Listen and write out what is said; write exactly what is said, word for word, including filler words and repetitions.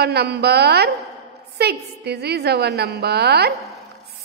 Number six. This is our number.